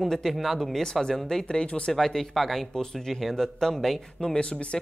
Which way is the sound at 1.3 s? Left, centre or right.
Left.